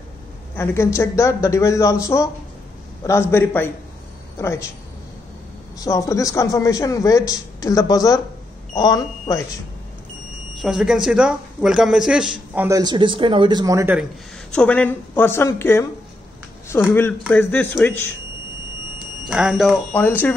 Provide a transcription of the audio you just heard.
And you can check that the device is also Raspberry Pi, right? So after this confirmation, wait till the buzzer on, right? So as we can see the welcome message on the LCD screen, now it is monitoring. So when a person came, so he will press this switch, and on LCD.